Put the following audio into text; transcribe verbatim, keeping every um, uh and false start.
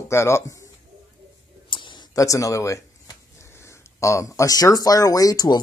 That up. That's another way. Um, a surefire way to